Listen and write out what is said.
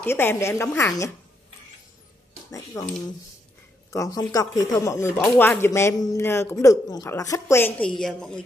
Giúp em để em đóng hàng nha. Đấy, còn không cọc thì thôi mọi người bỏ qua giùm em cũng được, hoặc là khách quen thì mọi người.